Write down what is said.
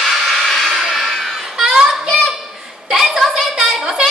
オッケー。天装戦隊ご声